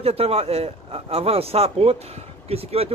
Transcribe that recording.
Avançar a ponta, porque esse aqui vai ter.